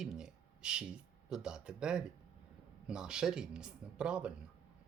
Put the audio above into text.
Дорівнює 6 додати 9. Наша рівність неправильна.